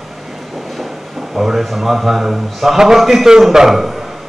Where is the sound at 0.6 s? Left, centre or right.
Centre.